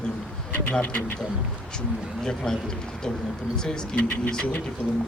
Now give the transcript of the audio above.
Напрямкам, чому, як має бути підготовлений поліцейський. І сьогодні, коли ми